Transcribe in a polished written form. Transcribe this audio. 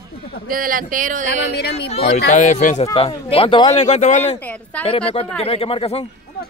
De delantero, de... Mira mi bota. Ahorita de defensa está. ¿Cuánto valen? ¿Cuánto valen? Espérame, ¿cuánto? Quiero ver qué marca son.